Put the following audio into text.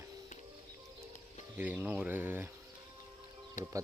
இது இன்னும் ஒரு